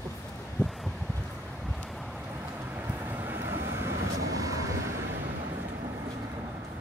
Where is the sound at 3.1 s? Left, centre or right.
Right.